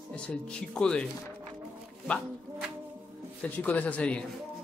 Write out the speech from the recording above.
Es el chico de... ¿Va? Es el chico de esa serie.